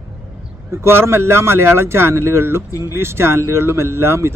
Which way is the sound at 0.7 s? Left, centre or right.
Right.